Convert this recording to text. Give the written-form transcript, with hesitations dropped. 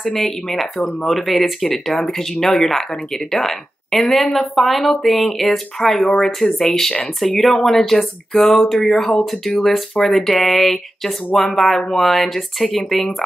You may not feel motivated to get it done because you know you're not going to get it done. And then the final thing is prioritization. So you don't want to just go through your whole to-do list for the day, just one by one, just ticking things